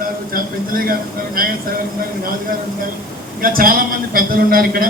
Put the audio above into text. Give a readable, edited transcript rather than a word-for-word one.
పెంచలయ్య గారు ఉన్నారు, నాగేశ్వర గారు ఉన్నారు, రాజు గారు ఉన్నారు, ఇంకా చాలా మంది పెద్దలు ఉన్నారు ఇక్కడ.